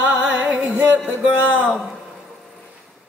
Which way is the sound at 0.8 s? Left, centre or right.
Left.